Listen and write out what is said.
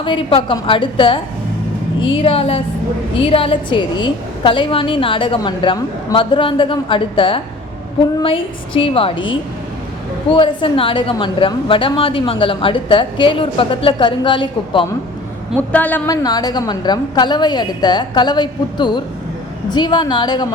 காவேரிப்பாக்கம் அடுத்த ஈராலச்சேரி கலைவாணி நாடக மன்றம், மதுராந்தகம் அடுத்த புன்மை ஸ்ரீவாடி பூவரசன் நாடக மன்றம், வடமாதிமங்கலம் அடுத்த கேலூர் பக்கத்தில் கருங்காலி குப்பம் முத்தாலம்மன் நாடக மன்றம், கலவை அடுத்த கலவை புத்தூர் ஜீவா நாடக.